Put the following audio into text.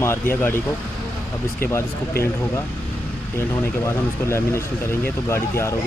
मार दिया गाड़ी को। अब इसके बाद इसको पेंट होगा। पेंट होने के बाद हम इसको लैमिनेशन करेंगे तो गाड़ी तैयार होगी।